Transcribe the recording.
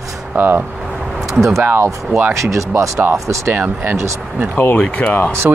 The valve will actually just bust off the stem and just, you know. Holy cow. So